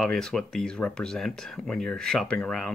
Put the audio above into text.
Obvious what these represent when you're shopping around.